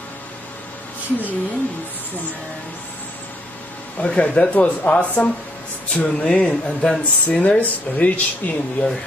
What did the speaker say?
Tune in, sinners. Okay, that was awesome. Tune in, and then sinners, reach in your